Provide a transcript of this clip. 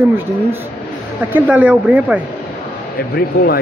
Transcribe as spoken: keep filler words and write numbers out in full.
Temos jeans. Aquele dali é o brinco, pai? É brinco online.